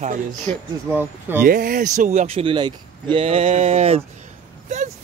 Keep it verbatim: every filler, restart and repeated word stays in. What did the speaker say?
Tires. Chipped as well. So. Yeah, so we actually like, yes. That's